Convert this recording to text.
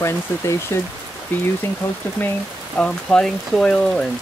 Friends that they should be using Coast of Maine potting soil and